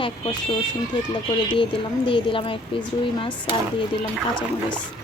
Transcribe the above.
এক কোষ রসুন থেতলা করে দিয়ে দিলাম। দিয়ে দিলাম এক পিস রুই মাছ আর দিয়ে দিলাম কাঁচামরিচ।